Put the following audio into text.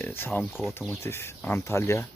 Samco Otomotiv Antalya.